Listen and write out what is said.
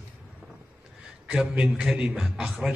كم من كلمة أخرج.